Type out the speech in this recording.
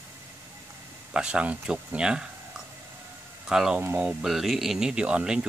Pasang cuknya. Kalau mau beli ini di online.